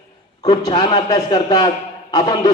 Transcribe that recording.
खूप छान अभ्यास करतात. आपण.